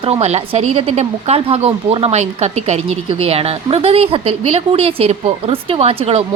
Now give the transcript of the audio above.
മാത്രവുമല്ല, ശരീരത്തിന്റെ മുക്കാൽ ഭാഗവും പൂർണ്ണമായും കത്തിക്കരിഞ്ഞിരിക്കുകയാണ്. മൃതദേഹത്തിൽ വില കൂടിയ ചെരുപ്പോ റിസ്റ്റ് വാച്ചുകളോ.